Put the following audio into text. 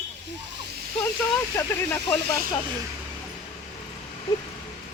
कौन सा छतरी ना खोल बरसात में।